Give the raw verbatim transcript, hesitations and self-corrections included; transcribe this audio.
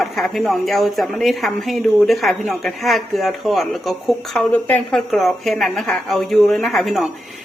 ค่ะพี่น้องเยาจะไม่ได้ทำให้ดูด้วยค่ะ พี่น้องกระทาเกลือทอดแล้วก็คลุกเข้าด้วยแป้งทอดกรอบแค่นั้นนะคะ เอาอยู่เลยนะคะ พี่น้อง